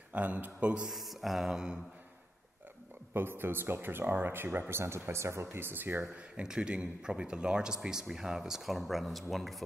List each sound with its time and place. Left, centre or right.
0.1 s speech: right
0.8 s mantra: centre
3.1 s speech: right
6.3 s speech: centre